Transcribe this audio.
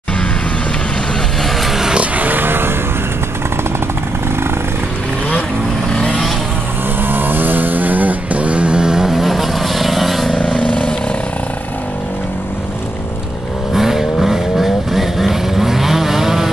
(no speech)